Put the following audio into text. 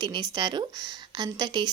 తినేస్తారు. అంత టేస్ట్.